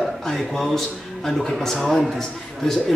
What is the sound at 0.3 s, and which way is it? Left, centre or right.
Speech, centre.